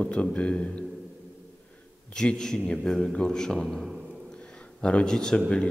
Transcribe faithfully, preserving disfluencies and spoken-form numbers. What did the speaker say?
O to, by dzieci nie były gorszone, a rodzice byli.